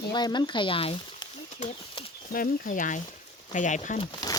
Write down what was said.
ไว้มันขยาย มันเจ็บ ไว้มันขยาย ขยายพันธุ์